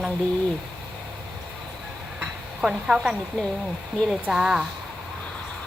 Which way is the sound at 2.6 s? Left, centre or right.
Centre.